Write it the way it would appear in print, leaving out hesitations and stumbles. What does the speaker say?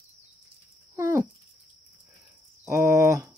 Oh.